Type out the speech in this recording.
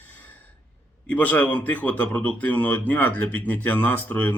І бажаю вам тихого та продуктивного дня для підняття настрою.